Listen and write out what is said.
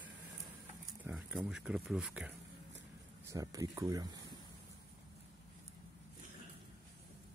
Tak, komuś kroplówkę zaaplikują.